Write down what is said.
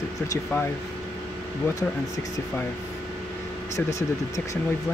35 water and 65. So this is the detection wavelength.